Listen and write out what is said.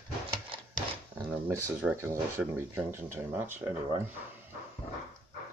And the missus reckons I shouldn't be drinking too much. Anyway.